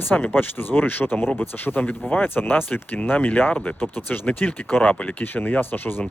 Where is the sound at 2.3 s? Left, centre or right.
Left.